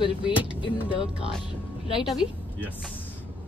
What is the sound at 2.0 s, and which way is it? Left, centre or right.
Speech, centre.